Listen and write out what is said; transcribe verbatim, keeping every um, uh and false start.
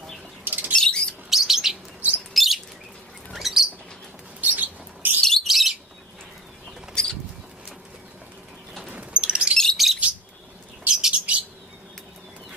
(no speech)